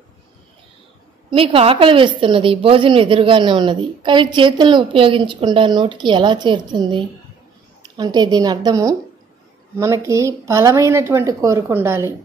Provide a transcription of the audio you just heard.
మీకు ఆకలి వేస్తున్నది, భోజనం ఎదురుగానే ఉన్నది, కానీ చేతులను ఉపయోగించకుండా నోటికి ఎలా చేరుతుంది? అంటే దీని అర్థము మనకి బలమైనటువంటి కోరిక ఉండాలి.